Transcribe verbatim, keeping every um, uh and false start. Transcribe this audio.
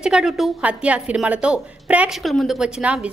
బిచ్చగాడు two, హత్య సినిమాలతో ప్రేక్షకుల ముందుకు వచ్చిన.